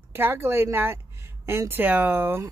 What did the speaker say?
Calculate that until